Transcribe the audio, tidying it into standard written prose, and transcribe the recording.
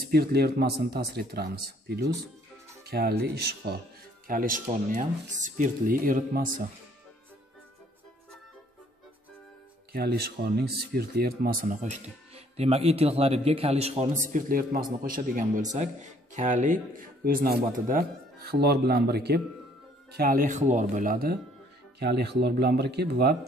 Spirtli eritmasini ta'sir ettiramiz. Plyus kaliy ishqor. Kaliy ishqorni ham spirtli eritmasi. Kaliy ishqorning spirtli eritmasini qo'shdik. Demak, etil xloridga kaliy ishqorning spirtli eritmasini qo'shadigan bo'lsak, kaliy o'z navbatida xlor bilan birikib kaliy xlor bo'ladi. Kaliy xlor bilan birikib va